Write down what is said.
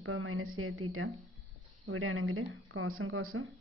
Power minus j theta. ഇവിടെയാണെങ്കിൽ കോസും കോസും.